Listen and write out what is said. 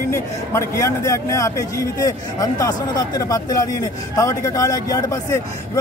ඉන්නේ. මට කියන්න දෙයක් නෑ. අපේ ජීවිතේ අන්ත අසරණ තත්ත්වයට පත් වෙලා තියෙන්නේ. තව ටික කාලයක් ගියාට පස්සේ.